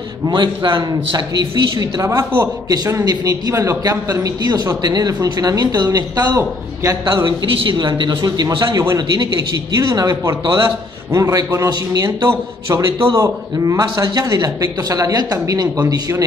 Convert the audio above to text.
Muestran sacrificio y trabajo que son en definitiva los que han permitido sostener el funcionamiento de un Estado que ha estado en crisis durante los últimos años. Bueno, tiene que existir de una vez por todas un reconocimiento, sobre todo más allá del aspecto salarial, también en condiciones.